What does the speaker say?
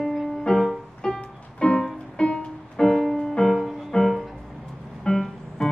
(no speech)